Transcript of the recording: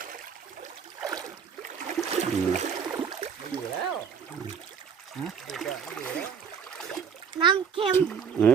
ไม่อยู่แล้ว น้ำเค็ม